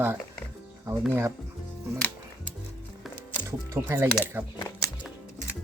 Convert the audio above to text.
เอานี่ครับ ทุบให้ละเอียดครับ